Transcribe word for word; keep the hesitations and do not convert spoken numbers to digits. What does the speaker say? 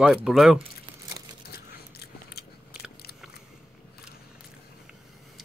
Right below.